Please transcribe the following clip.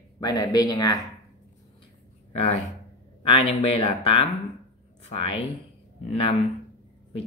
Bên này B nhân A. Rồi A nhân B là 8,5.